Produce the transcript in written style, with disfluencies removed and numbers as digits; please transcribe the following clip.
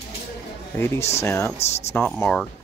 80 cents. It's not marked.